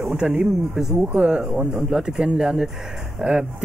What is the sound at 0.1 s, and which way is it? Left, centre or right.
Speech, right.